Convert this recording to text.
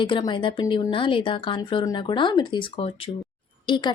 దగ్గర మైదా పిండి ఉన్నా లేదా కార్న్ఫ్లోర్ ఉన్నా కూడా మీరు తీసుకోవచ్చు. ఈ.